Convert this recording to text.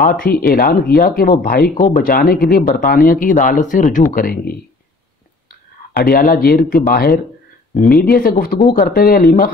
साथ ही ऐलान किया कि वो भाई को बचाने के लिए बरतानिया की अदालत से रुजू करेंगी। अडियाला जेल के बाहर मीडिया से गुफ्तगू करते हुए अलीमा।